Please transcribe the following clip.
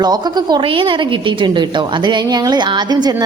ബ്ലോക്കൊക്കെ കുറേ നേരം കിട്ടിയിട്ടുണ്ട് കേട്ടോ. അത് കഴിഞ്ഞ് ഞങ്ങൾ ആദ്യം ചെന്ന